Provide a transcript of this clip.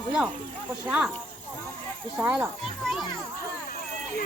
不要，不杀，不杀了。